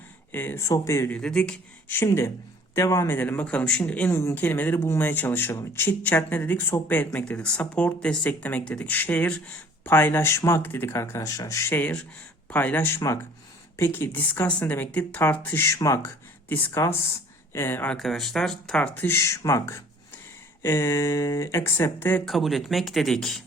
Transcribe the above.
Sohbet ediyor dedik. Şimdi devam edelim bakalım. Şimdi en uygun kelimeleri bulmaya çalışalım. Chit chat ne dedik? Sohbet etmek dedik. Support, desteklemek dedik. Share, paylaşmak dedik arkadaşlar. Share, paylaşmak. Peki discuss ne demekti? Tartışmak. Discuss arkadaşlar, tartışmak. Accept de kabul etmek dedik.